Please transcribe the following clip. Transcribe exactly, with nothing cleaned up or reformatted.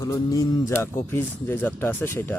হলো Ninja coffee যে জাতটা আছে সেটা।